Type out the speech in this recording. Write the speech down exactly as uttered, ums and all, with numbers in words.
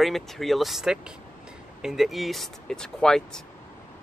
Materialistic. In the East, it's quite.